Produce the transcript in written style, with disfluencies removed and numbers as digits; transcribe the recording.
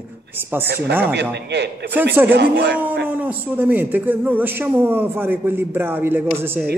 spassionata. Senza capirne niente, senza capire, no, no, no, assolutamente. No, lasciamo fare quelli bravi, le cose serie.